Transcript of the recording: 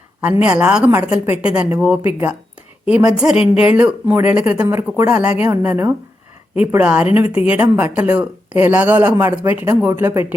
అన్నీ అలాగ మడతలు పెట్టేదాన్ని ఓపిగ్గా. ఈ మధ్య 2 ఏళ్ళు 3 ఏళ్ల క్రితం వరకు కూడా అలాగే ఉన్నాను. ఇప్పుడు ఆరినవి తీయడం, బట్టలు ఎలాగో అలాగ మడత పెట్టడం, గోట్లో పెట్టి.